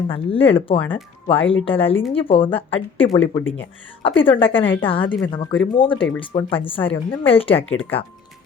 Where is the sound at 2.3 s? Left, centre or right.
Left.